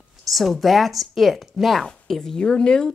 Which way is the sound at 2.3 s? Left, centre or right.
Centre.